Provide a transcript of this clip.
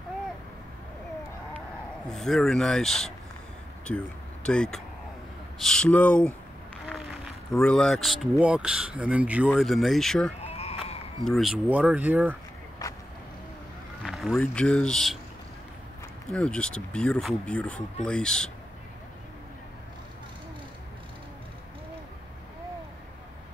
Very nice to take slow, relaxed walks and enjoy the nature. There is water here, bridges, just a beautiful, beautiful place.